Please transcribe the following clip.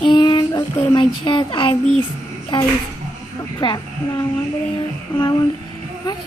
And let's go to my chest. I have these guys. Oh crap. I want to go there. I want.